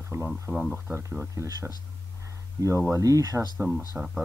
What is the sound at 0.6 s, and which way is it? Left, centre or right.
Speech, centre.